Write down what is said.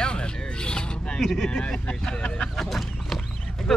There you go. Thanks, man. I appreciate it.